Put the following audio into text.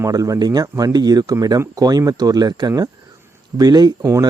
Model வண்டிங்க. வண்டி இருக்கும் இடம் கோயம்புத்தூரில் இருக்காங்க. விலை ஓனர்.